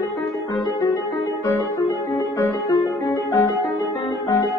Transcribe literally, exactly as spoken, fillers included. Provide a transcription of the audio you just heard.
(no speech)